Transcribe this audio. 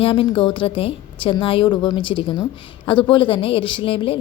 ബെന്യാമിൻ ഗോത്രത്തെ ചെന്നായിയോട് ഉപമിച്ചിരിക്കുന്നു. അതുപോലെ തന്നെ യെരൂശലേമിലെ.